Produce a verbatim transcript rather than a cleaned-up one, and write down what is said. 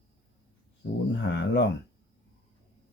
ศูนย์หาล่อง